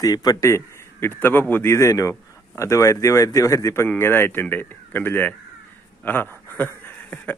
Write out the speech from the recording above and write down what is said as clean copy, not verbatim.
തീപ്പെട്ടി എടുത്തപ്പോ പുതിയതേനു, അത് വരുതി വരുതി വരുതി ഇപ്പൊ ഇങ്ങനെ ആയിട്ടുണ്ട്, കണ്ടില്ലേ? ആ.